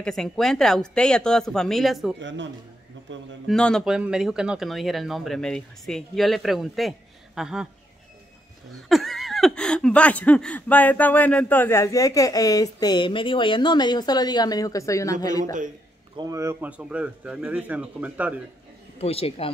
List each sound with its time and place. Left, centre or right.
0.0 s speech: centre
2.1 s a woman's voice: right
3.4 s speech: centre
8.8 s speech: centre
16.2 s speech: centre
18.9 s speech: left